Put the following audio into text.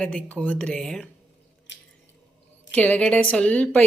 ಅದಕ್ಕೆ ಹೋದರೆ ಕೆಳಗಡೆ ಸ್ವಲ್ಪ.